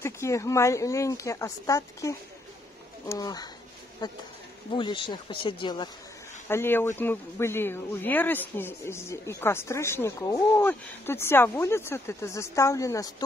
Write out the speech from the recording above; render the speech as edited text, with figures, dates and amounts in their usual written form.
Такие маленькие остатки от вулічных посиделок. Але вот мы были у верасні і кастрычніку. Ой, тут вся вуліца вот эта заставлена.